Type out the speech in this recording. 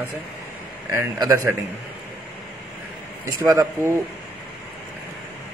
से and other setting. इसके बाद आपको।